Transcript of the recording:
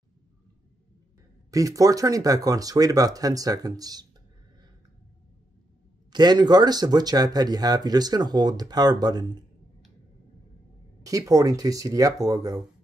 Before turning back on, just wait about 10 seconds. Then, regardless of which iPad you have, you're just going to hold the power button. Keep holding to see the Apple logo.